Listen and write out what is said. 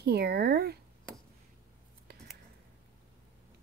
Here.